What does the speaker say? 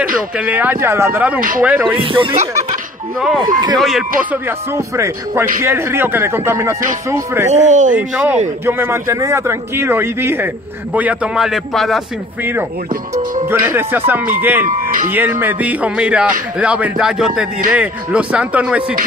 Que le haya ladrado un cuero y yo dije, no, no, y el pozo de azufre, cualquier río que de contaminación sufre. Oh, y no, shit. Yo me mantenía tranquilo y dije, voy a tomar la espada sin filo. Última. Yo le recé a San Miguel y él me dijo, mira, la verdad yo te diré, los santos no existieron.